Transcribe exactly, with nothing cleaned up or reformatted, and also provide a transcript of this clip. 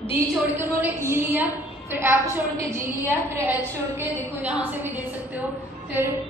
D छोड़ के उन्होंने ई लिया, फिर एफ छोड़ के जी लिया, फिर एच छोड़ के देखो यहाँ से भी देख सकते हो, फिर।